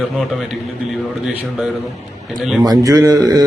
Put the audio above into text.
Automatically ദിലീപിനോട് ദേഷ്യം ഉണ്ടായിരുന്നു. പിന്നെ മഞ്ജുവിന്.